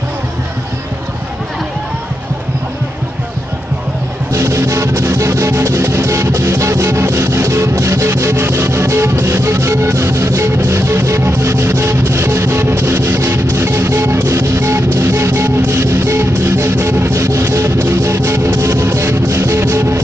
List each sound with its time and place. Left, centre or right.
4.3 s music: right